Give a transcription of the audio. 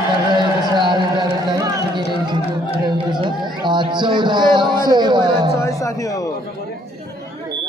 रहेको छ आर्मी ब्यारेकलाई निकै नै रहेको छ 14-14। साथी हो।